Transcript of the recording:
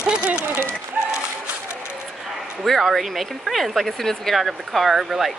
We're already making friends. Like as soon as we get out of the car, we're like